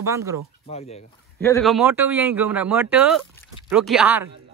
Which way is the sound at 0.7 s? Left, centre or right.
Centre.